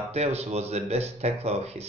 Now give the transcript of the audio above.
Matthäus was the best tackler of his